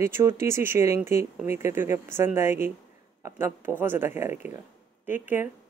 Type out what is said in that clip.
छोटी सी शेयरिंग थी, उम्मीद करती हूँ कि पसंद आएगी। अपना बहुत ज़्यादा ख्याल रखिएगा। Take care.